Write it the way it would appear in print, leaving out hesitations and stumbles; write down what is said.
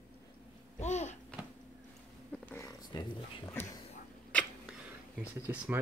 Stand up, Sugar. You're such a smart.